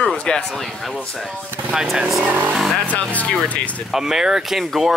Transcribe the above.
It was gasoline, I will say. High test. That's how the skewer tasted. American Gourmet.